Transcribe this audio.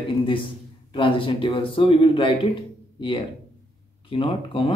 In this transition table. So we will write it here, Q naught comma.